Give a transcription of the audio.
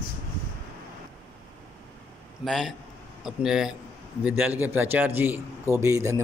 मैं अपने विद्यालय के प्राचार्य जी को भी धन्यवाद।